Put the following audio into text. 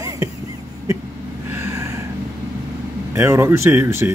Euro 99.